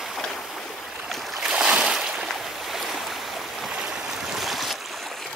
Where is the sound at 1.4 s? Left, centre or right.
Centre.